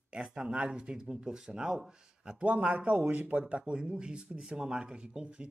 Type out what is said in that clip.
essa análise feita por um profissional, a tua marca hoje pode estar correndo o risco de ser uma marca que conflita.